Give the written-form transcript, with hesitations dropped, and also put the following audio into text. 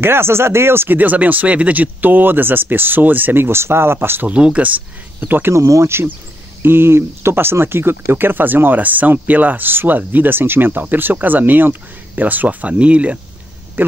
Graças a Deus, que Deus abençoe a vida de todas as pessoas. Esse amigo vos fala, Pastor Lucas. Eu estou aqui no monte e estou passando aqui que eu quero fazer uma oração pela sua vida sentimental, pelo seu casamento, pela sua família, pelo